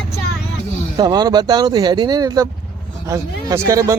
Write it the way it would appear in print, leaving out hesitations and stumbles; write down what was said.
તમારું બતાવવાનું તો હેડી નહીં ને, એટલે હસકરે બંધ.